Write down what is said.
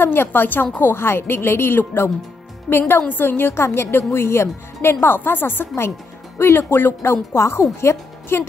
Xâm nhập vào trong khổ hải định lấy đi lục đồng. Miếng đồng dường như cảm nhận được nguy hiểm nên bạo phát ra sức mạnh. Uy lực của lục đồng quá khủng khiếp. Thiên.